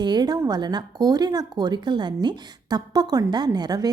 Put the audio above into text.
చేయడం వలన కోరిన కోరికలన్నీ తప్పకుండా నెరవేరు.